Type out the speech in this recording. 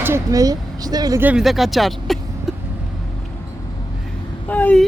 Çekmeyi işte öyle gemide kaçar. Ay.